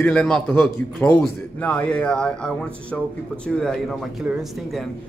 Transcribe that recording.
Didn't let him off the hook. You closed it. No, yeah. I wanted to show people too that, you know, my killer instinct, and